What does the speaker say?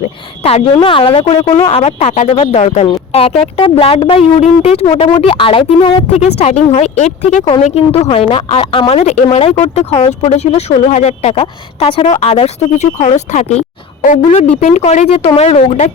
তার জন্য আলাদা করে কোনো আবার টাকা দেওয়ার দরকার নেই। এক একটা ব্লাড বা ইউরিন টেস্ট মোটামুটি 2,500-3 হাজার থেকে স্টার্টিং হয়, এর থেকে কমে কিন্তু হয় না। আর আমাদের এমআরআই করতে খরচ পড়েছিল 16,000 টাকা। তাছাড়াও আদার্স তো কিছু খরচ থাকেই, ওগুলো ডিপেন্ড করে যে তোমার রোগটা।